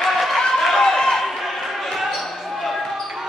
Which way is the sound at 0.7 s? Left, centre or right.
Centre.